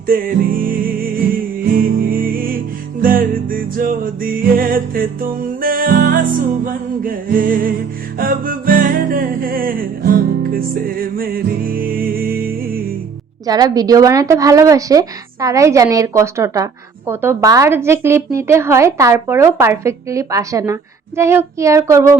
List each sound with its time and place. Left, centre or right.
0.1 s music: right
13.5 s a woman's voice: centre